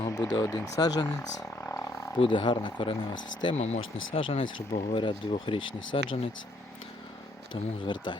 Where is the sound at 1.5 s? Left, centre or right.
Left.